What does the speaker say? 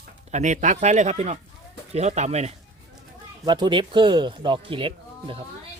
อันนี้ตักใส่เลยครับพี่น้องที่เขาตำไว้เนี่ย วัตถุดิบคือดอกขี้เหล็กนะครับ